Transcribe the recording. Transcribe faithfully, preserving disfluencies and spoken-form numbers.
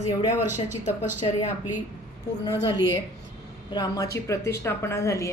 एवढ्या वर्षाची तपश्चर्या आपली पूर्ण झाली आहे, रामाची प्रतिष्ठापना झाली आहे.